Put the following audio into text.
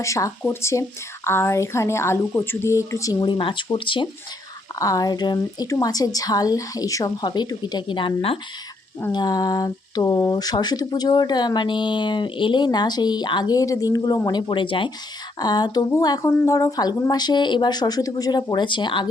শাক করছে, আর এখানে আলু কচু দিয়ে একটু চিংড়ি মাছ করছে, আর একটু মাছের ঝাল, এইসব হবে টুকিটাকি রান্না। তো সরস্বতী পুজোর মানে এলেই না সেই আগের দিনগুলো মনে পড়ে যায়। তবুও এখন ধরো ফাল্গুন মাসে এবার সরস্বতী পুজোটা পড়েছে, আগে।